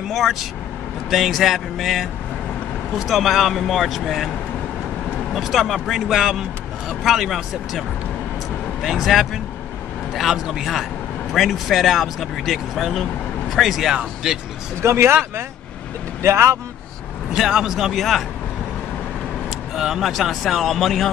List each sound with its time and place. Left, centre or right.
0.1 s speech: centre
5.3 s speech: centre
8.8 s speech: centre
13.9 s speech: centre
14.8 s speech: right
16.2 s speech: right
17.3 s speech: centre
17.7 s speech: centre
19.7 s speech: centre